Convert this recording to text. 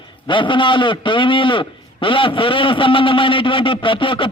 వ్యసనాలు, టీవీలు, ఇలా శరీర సంబంధమైనటువంటి ప్రతి ఒక్క.